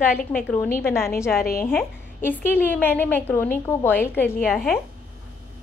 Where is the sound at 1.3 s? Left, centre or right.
Left.